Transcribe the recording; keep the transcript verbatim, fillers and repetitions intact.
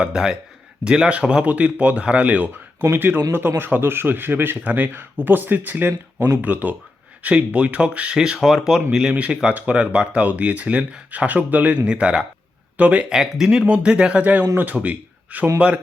বন্দ্যোপাধ্যায়। জেলা সভাপতির পদ হারালেও কমিটির অন্যতম সদস্য হিসেবে সেখানে উপস্থিত ছিলেন অনুব্রত। সেই বৈঠক শেষ হওয়ার পর মিলেমিশে কাজ করার বার্তাও দিয়েছিলেন শাসক দলের নেতারা। তবে একদিনের মধ্যে দেখা যায় অন্য ছবি। সোমবার।